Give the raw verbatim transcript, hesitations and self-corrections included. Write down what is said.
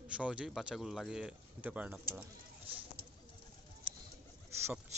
সহজেই বাচ্চাগুলো লাগিয়ে নিতে পারেন আপনারা। সব।